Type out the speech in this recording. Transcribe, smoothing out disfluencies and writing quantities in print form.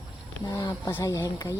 Na pasayahin kayo.